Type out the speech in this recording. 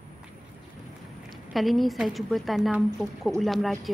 Kali ni saya cuba tanam pokok ulam raja.